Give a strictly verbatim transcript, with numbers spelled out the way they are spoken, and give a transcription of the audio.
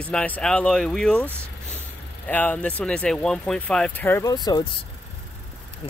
Nice alloy wheels. Um, this one is a one point five turbo, so it's